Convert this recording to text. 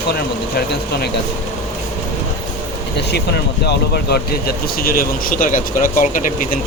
শিফনের মধ্যে ঝাড়খান্ড স্টোনের কাজ। এটা শিফনের মধ্যে all over gorgeous zardozi জরি এবং সুতার কাজ করা, কলকাতা ডিজাইন।